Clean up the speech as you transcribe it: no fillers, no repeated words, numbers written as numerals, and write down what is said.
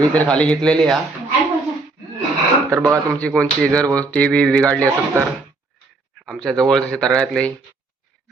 तर खाली घेतलेली हा. तर बघा, तुमची कोणची जर TV बिघडली असेल तर आमच्या जवळ जसे तराळ्यातले.